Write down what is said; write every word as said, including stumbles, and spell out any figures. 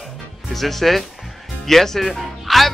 Is this it? Yes, it is. I've